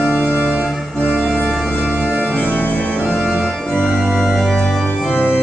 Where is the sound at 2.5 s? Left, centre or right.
Left.